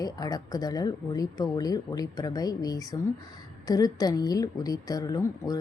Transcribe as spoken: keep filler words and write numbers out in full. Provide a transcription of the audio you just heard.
அடக்குதலுள் ஒளிப்ப ஒளிர் ஒளிப்பிரபை வீசும் திருத்தணியில் உதித்தருளும்.